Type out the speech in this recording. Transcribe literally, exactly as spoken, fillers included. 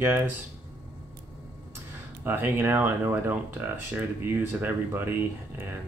Guys uh, hanging out. I know I don't uh, share the views of everybody, and.